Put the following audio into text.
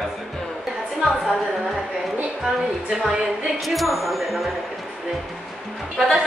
83,700円に管理費1万円で93,700円ですね。私。